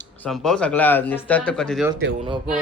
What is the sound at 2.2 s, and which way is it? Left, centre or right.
Speech, centre.